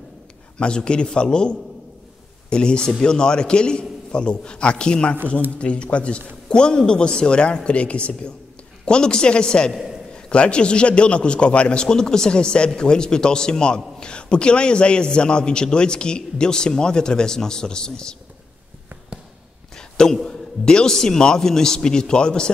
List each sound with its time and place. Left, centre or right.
0.6 s a man's voice: centre
19.7 s a sound: centre
20.2 s a man's voice: centre